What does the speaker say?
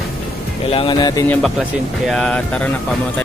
Kailangan natin yung baklasin. Kaya tara na, pa muna tayo.